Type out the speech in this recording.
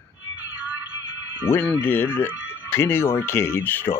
When did Penny Arcade start?